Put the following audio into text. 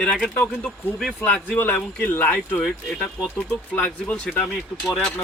এই র্যাকেটটাও কিন্তু খুবই ফ্লেক্সিবল এবং কি লাইট ওয়েট। এটা কতটুকু ফ্লেক্সিবল সেটা আমি একটু পরে আপনাদের।